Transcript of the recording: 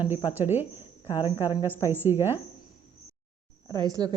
పచ్చడి కారం కారంగా స్పైసీగా రైస్లోకి.